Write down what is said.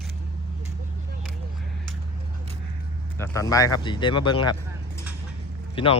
ตอนบ่ายครับสิได้มาเบิ้งครับ พี่น้อง